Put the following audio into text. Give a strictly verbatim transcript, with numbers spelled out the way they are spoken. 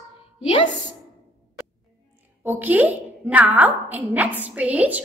Yes. Okay, now in next page.